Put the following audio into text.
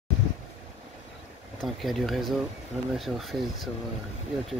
Tant qu'il y a du réseau, je mets sur YouTube.